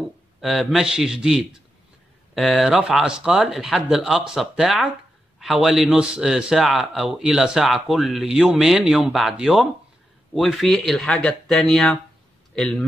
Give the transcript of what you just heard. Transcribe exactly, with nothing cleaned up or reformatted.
مشي شديد. رفع أثقال الحد الأقصى بتاعك حوالي نص ساعة أو إلى ساعة كل يومين، يوم بعد يوم. وفي الحاجة التانية.